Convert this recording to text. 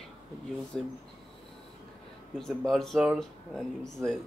Use a buzzer and use a